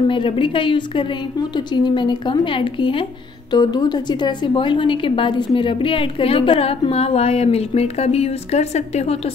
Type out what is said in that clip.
मैं रबड़ी का यूज़ कर रही हूँ तो चीनी मैंने कम ऐड की है। तो दूध अच्छी तरह से बॉईल होने के बाद इसमें रबड़ी ऐड कर देंगे। यहाँ पर आप मावा या मिल्कमेड का भी यूज़ कर सकते हो। तो।